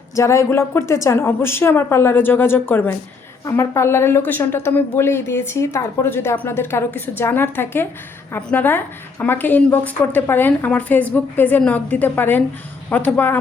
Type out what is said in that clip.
যারা এগুলো করতে চান অবশ্যই আমার পার্লারে যোগাযোগ করবেন। আমার পার্লারের লোকেশনটা তো আমি বলেই দিয়েছি, তারপরে যদি আপনাদের কারো কিছু জানার থাকে আপনারা আমাকে ইনবক্স করতে পারেন, আমার ফেসবুক পেজে নক দিতে পারেন, অথবা।